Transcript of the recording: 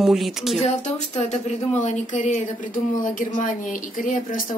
Улитки. Но дело в том, что это придумала не Корея, это придумала Германия. И Корея просто